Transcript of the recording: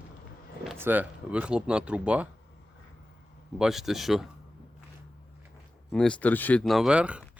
Це вихлопна труба. Бачите, що низ торчить наверх.